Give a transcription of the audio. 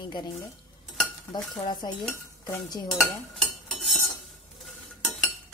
नहीं करेंगे, बस थोड़ा सा ये क्रंची हो जाए।